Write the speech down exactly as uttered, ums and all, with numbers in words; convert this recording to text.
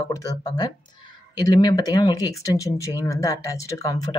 கொடுத்துருப்பாங்க. இதுலையுமே பார்த்தீங்கன்னா உங்களுக்கு எக்ஸ்டென்ஷன் செயின் வந்து அட்டாச்சு கம்ஃபர்டபுள்.